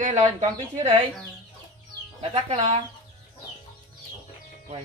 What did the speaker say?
Cái lo giùm con tí xíu đi. Bà tắt cái lo. Quay.